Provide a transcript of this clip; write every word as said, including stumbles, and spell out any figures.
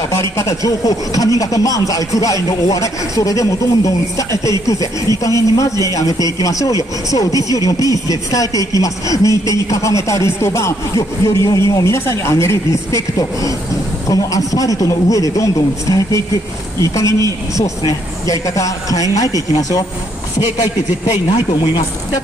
バリ方、情報、髪型、漫才くらいのお笑い。それでもどんどん伝えていくぜ。いい加減にマジでやめていきましょうよ。そう、ディスよりもピースで伝えていきます。右手に掲げたリストバンよ、よりよりも皆さんにあげるリスペクト。このアスファルトの上でどんどん伝えていく。いい加減に、そうっすね、やり方考えていきましょう。正解って絶対ないと思います。だ。